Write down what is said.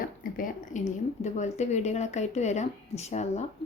അപ്പോൾ ഇനിയും ഇതുപോലത്തെ വീഡിയോകളൊക്കെ ആയിട്ട് വരാം ഇൻഷാ അല്ലാ.